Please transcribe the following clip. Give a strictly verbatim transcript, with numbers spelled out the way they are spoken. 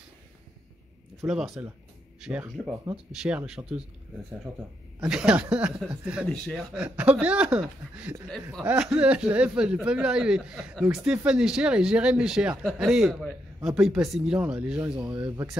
Faut l'avoir celle-là. Cher. Non, je l'ai pas. Non, Cher, la chanteuse. Euh, C'est un chanteur. Ah merde. Stephan Eicher. Ah bien. Je l'avais pas. Ah, je l'avais pas, j'ai pas vu arriver. Donc Stephan Eicher et Jérém Escher. Allez, Ouais. on va pas y passer mille ans là. Les gens ils ont euh, pas que ça.